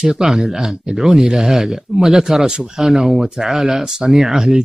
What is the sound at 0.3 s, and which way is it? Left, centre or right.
Speech, centre.